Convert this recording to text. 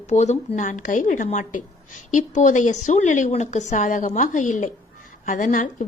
போதும் நான் கைவிட மாட்டேன். இப்போதைய சூழ்நிலை உனக்கு சாதகமாக இல்லை. அதனால்.